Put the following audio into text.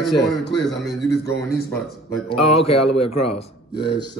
Going in the clears. I mean, you just go in these spots. Like, oh, okay, all the way across. Yes.